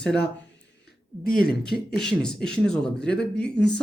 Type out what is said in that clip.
Mesela diyelim ki eşiniz olabilir ya da bir insan.